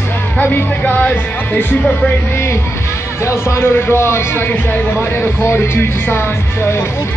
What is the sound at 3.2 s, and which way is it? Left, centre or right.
A man's voice, left.